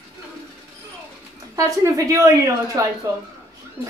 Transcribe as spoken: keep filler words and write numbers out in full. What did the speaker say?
That's in a video, you know, tripod. I'm